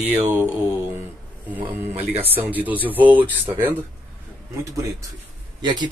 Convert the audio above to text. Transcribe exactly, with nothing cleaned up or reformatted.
O, o, uma, uma ligação de doze volts, tá vendo? Muito bonito. E aqui